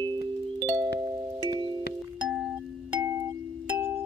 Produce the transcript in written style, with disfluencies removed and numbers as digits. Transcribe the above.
(no speech)